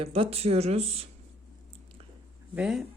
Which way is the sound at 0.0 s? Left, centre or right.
Right.